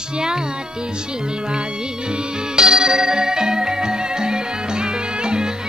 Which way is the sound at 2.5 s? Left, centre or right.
Right.